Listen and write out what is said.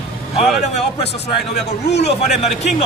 All of them will oppress us right now. We are going to rule over them in the kingdom.